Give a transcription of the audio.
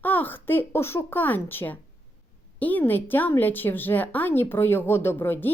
Ах ти, ошуканче! І, не тямлячи вже ані про його добродійність,